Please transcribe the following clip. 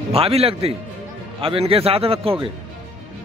भाभी लगती, अब इनके साथ रखोगे?